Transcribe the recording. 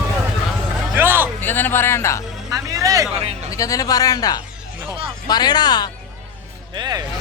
നിനക്കെന്തെങ്കിലും പറയണ്ട? നിനക്കെന്തെങ്കിലും പറയണ്ട? പറയടാ.